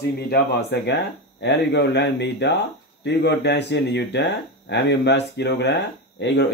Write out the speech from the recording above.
Meter per second, L equal length meter, T equal tension Newton, M mass kilogram, A equal.